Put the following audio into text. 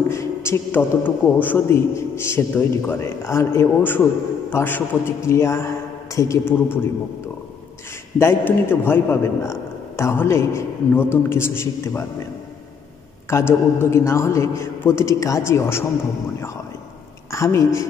ঠিক ততটুকু ঔষধই সে তৈরি করে, আর এ ঔষধ পার্শ্ব প্রতিক্রিয়া থেকে পুরোপুরি মুক্ত। দায়িত্ব নিতে ভয় পাবেন না, তাহলেই নতুন কিছু শিখতে পারবেন। কাজে উদ্যোগী না হলে প্রতিটি কাজই অসম্ভব মনে হয়। আমি।